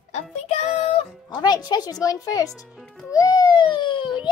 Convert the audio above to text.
Up we go. All right, Treasure's going first. Woo!